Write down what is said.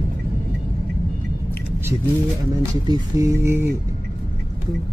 Sini MNC TV. Tuh.